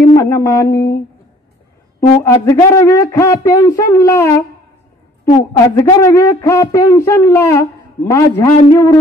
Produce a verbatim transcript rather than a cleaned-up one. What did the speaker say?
मनमानी. तू अजगर विळखा पेन्शनला, तू अजगर विळखा पेन्शनला, माझ्या निवृत्त.